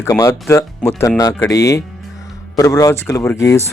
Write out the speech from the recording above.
Cometh, Muthanna ಕಡಿ, ಪ್ರಭುರಾಜ್ ಕಲಬುರಗಿ.